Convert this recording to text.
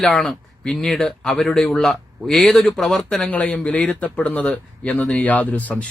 പിന്നീട് അവരുടെയുള്ള ഏതൊരു പ്രവർത്തനങ്ങളെയും വിലയിരുത്തപ്പെടുന്നത് എന്നതിന് യാതൊരു സംശയവും.